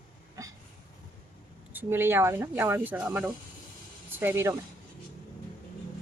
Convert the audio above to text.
ချူမျိုးလေးရပါပြီနော်။ရပါပြီဆိုတော့အမတို့ဆွဲပေးတော့မယ်။